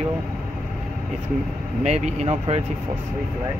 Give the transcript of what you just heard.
It may be inoperative for three flights.